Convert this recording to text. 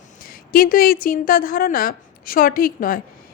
কিন্তু এই চিন্তা ধারণা সঠিক নয়।